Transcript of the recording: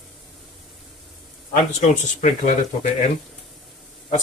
I'm just going to sprinkle a little bit in. As